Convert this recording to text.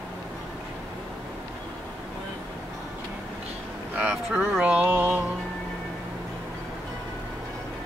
After all.